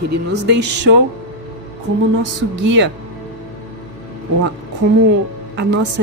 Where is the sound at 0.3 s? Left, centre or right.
Right.